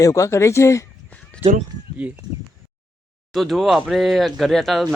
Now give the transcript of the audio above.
એવું કરે છે. તો ચલો એ તો જો આપણે ઘરે હતા.